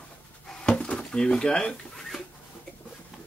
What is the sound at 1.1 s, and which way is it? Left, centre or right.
Speech, centre.